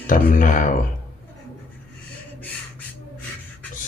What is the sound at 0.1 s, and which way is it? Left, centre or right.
Speech, left.